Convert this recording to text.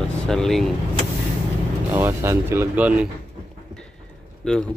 Seling kawasan Cilegon nih. Duh.